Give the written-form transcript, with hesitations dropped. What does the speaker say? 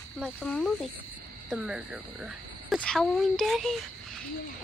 I might film a movie. The Murderer. It's Halloween day.